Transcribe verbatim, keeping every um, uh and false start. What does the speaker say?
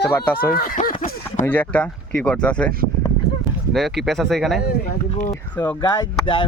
পারতাছে ওই যে একটা কি করতেছে, দেখো কি পেস আছে এখানে। So guys.